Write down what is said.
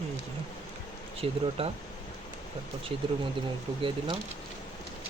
এই যে ছিদ্রটা, তারপর ছিদ্রের মধ্যে মুখ ঢুকিয়ে দিলাম।